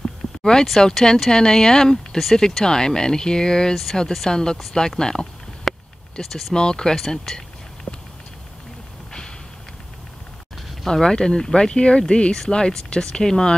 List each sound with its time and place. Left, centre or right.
0.4 s speech: centre
3.7 s speech: centre
5.7 s a sound: centre
6.2 s speech: left
10.9 s speech: centre